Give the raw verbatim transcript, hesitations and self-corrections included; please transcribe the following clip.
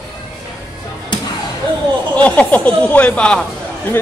哦，不会吧？你们。